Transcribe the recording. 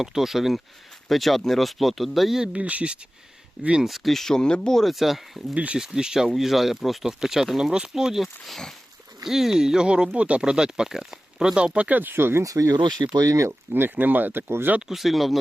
То, що він печатний розплод віддає більшість, він з кліщом не бореться, більшість кліща уїжджає просто в печатаному розплоді. І його робота — продати пакет. Продав пакет, все, він свої гроші поімів. В них немає такого взятку сильно.